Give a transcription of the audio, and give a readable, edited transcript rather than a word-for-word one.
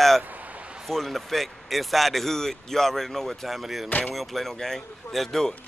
Full in effect inside the hood. You already know what time it is, man. We don't play no game. Let's do it.